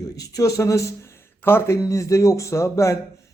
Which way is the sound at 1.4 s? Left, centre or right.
Left.